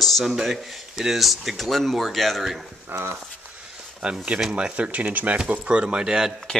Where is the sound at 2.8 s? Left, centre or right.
Right.